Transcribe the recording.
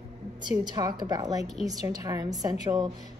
To talk about like Eastern time, Central.